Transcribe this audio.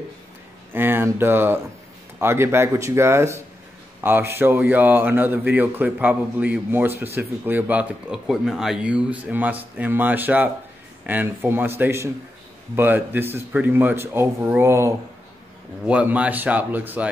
And I'll get back with you guys. I'll show y'all another video clip, probably more specifically about the equipment I use in my shop and for my station. But this is pretty much overall what my shop looks like.